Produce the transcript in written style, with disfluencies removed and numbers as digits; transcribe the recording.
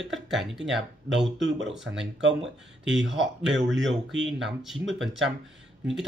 Tất cả những cái nhà đầu tư bất động sản thành công ấy, thì họ đều liều khi nắm 90% những cái.